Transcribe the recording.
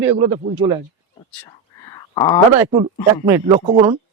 এগুলোতে ফুল চলে আসবে। আচ্ছা, আর দাদা একটু 1 মিনিট লক্ষ্য করুন।